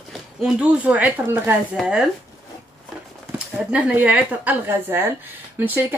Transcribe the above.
وندوزو عطر الغزال. عندنا هنايا عطر الغزال من شركة.